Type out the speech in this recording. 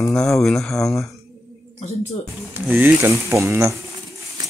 Nau in a hang a. Hi kan pawmna.